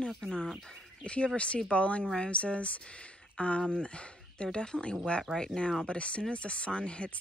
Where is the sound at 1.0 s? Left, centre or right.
Left.